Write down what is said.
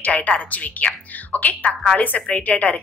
ആയിട്ട് അരച്ചു വെക്കുക. ഓക്കെ, തക്കാളി സെപ്പറേറ്റ് ആയിട്ട്.